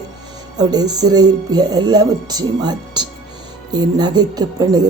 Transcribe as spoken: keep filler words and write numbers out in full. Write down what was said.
அவருடைய சிறையிருப்பு எல்லாவற்றையும் மாற்றி நீர் நகைக்க பண்ணுகிற.